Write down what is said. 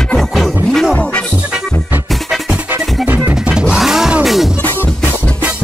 Cocodrilos. ¡Wow!